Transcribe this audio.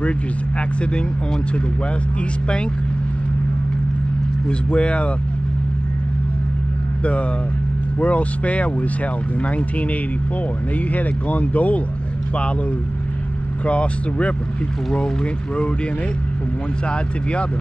Bridge is exiting onto the east bank was where the World's Fair was held in 1984. And there you had a gondola that followed across the river. People rode in it from one side to the other.